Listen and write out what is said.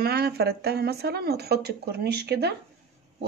أنا فردتها مثلا، وتحطي الكورنيش كده.